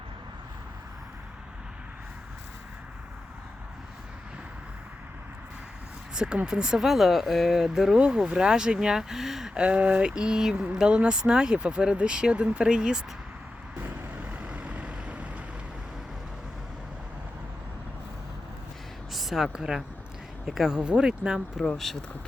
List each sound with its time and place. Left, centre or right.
6.1 s speech: centre
9.6 s speech: right
14.2 s vehicle: right
19.1 s speech: centre
21.8 s speech: centre